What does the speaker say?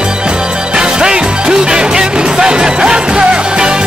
Straight to the ends of the earth, girl.